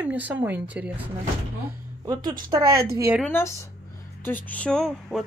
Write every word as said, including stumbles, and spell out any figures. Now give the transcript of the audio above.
Мне самой интересно. Ну? Вот тут вторая дверь у нас. То есть все, вот.